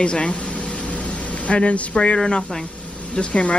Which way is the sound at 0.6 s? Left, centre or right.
Left.